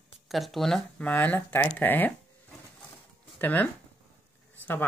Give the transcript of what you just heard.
كرتونة معانا بتاعتها اهي. تمام. 7.